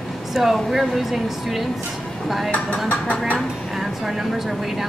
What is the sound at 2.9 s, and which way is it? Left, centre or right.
Speech, left.